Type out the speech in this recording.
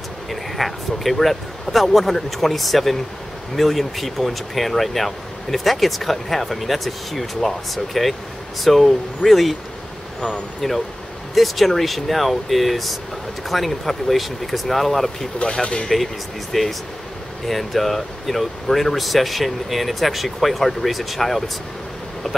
In half, okay? We're at about 127 million people in Japan right now. And if that gets cut in half, I mean, that's a huge loss, okay? So really, this generation now is declining in population because not a lot of people are having babies these days. And we're in a recession, and it's actually quite hard to raise a child. It's about